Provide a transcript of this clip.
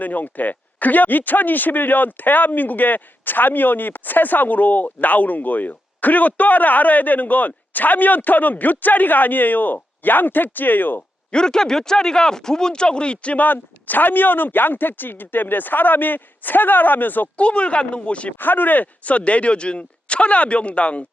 형태. 그게 2021년 대한민국의 자미원이 세상으로 나오는 거예요. 그리고 또 하나 알아야 되는 건 자미원터는 묘자리가 아니에요. 양택지예요. 이렇게 묘자리가 부분적으로 있지만 자미원은 양택지이기 때문에 사람이 생활하면서 꿈을 갖는 곳이 하늘에서 내려준 천하명당.